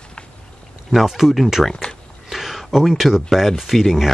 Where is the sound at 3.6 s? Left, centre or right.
Centre.